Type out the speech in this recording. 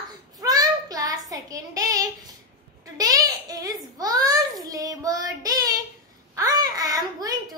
From class 2nd A. Today is World Labor Day. I am going to